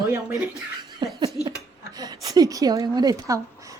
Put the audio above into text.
ยังไม่ได้ สีเขียวยังไม่ได้ทำ